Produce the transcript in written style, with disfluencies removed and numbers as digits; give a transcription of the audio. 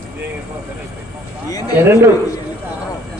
రెండు.